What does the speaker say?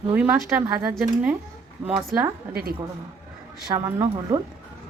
রুই মাছটা ভাজার জন্যে মশলা রেডি করব। সামান্য হলুদ।